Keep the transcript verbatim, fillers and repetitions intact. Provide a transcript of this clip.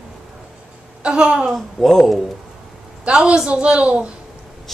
Oh. Whoa. That was a little.